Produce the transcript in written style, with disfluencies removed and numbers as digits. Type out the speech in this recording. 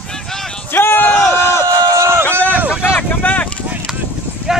Joe! Come back, come back, come back!